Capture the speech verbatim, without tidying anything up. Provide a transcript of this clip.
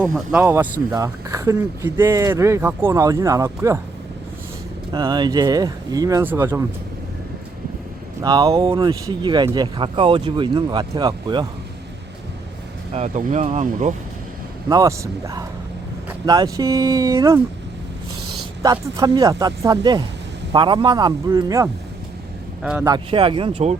나와봤습니다. 큰 기대를 갖고 나오진 않았고요. 어, 이제 이면수가 좀 나오는 시기가 이제 가까워지고 있는 것 같아 갖고요. 어, 동명항으로 나왔습니다. 날씨는 따뜻합니다. 따뜻한데 바람만 안 불면 어, 낚시하기는 좋을.